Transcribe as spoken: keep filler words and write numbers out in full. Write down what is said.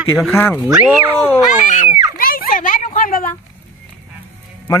ที่ข้างๆว้าว ได้เสียงไหมทุกคนเบา มัน